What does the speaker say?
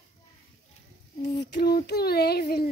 মুতুর মুতুর হয়ে গেছে।